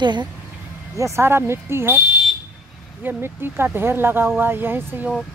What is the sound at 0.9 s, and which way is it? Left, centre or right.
Speech, right.